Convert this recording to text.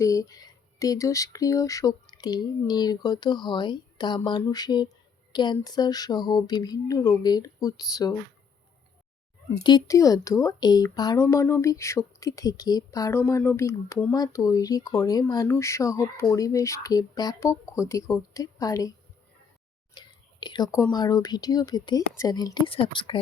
যে তেজস্ক্রিয় শক্তি নির্গত হয় তা মানুষের ক্যান্সার সহ বিভিন্ন রোগের উৎস। দ্বিতীয়ত, এই পারমাণবিক শক্তি থেকে পারমাণবিক বোমা তৈরি করে মানুষসহ পরিবেশকে ব্যাপক ক্ষতি করতে পারে। এরকম আরও ভিডিও পেতে চ্যানেলটি সাবস্ক্রাইব।